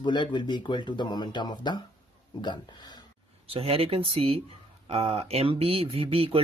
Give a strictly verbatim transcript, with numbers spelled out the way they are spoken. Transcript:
Bullet will be equal to the momentum of the gun. So here you can see uh, M B V B equal.